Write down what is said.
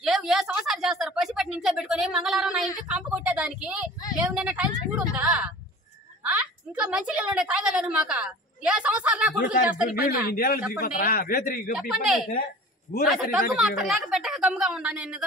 ఏ సంసారం చేస్తారు? పసిపెట్టిన ఇంట్లో పెట్టుకొని మంగళవారం నా ఇంటికి కంపు కొట్టేదానికి మేము నిన్న టైమ్స్ కూడా ఉందా? ఇంట్లో మంచి నీళ్ళు ఉండే తాగలేను మాక. ఏ సంసారం నా కొడుకులు చేస్తారు? చెప్పండి. దగ్గు మాత్రం లేక బిడ్డగా గమ్ముగా ఉన్నా నేను.